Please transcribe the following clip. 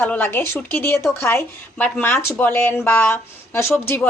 ভালো লাগে। শুটকি দিয়ে তো খাই, বাট মাছ বলেন বা সবজি।